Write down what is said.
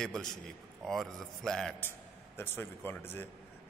Table shape or as a flat. That's why we call it as a